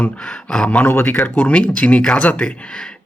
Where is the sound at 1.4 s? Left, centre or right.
Left.